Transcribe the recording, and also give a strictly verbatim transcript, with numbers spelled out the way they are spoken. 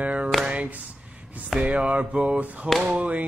Their ranks, 'cause they are both holy.